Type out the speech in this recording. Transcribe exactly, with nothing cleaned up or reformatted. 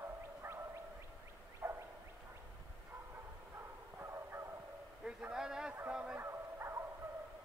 There's an N S coming.